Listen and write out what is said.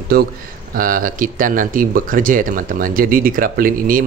Untuk kita nanti bekerja ya teman-teman. Jadi di Kraepelin ini